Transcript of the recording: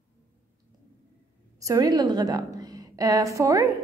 Sorry، للغداء. For.